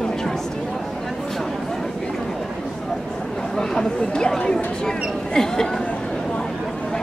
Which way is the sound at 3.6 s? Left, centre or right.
Centre.